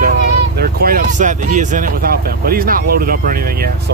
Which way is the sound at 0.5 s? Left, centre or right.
Right.